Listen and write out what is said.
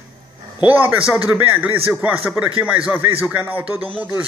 Olá pessoal, tudo bem? Aglísio Costa por aqui mais uma vez, o canal Todo Mundo.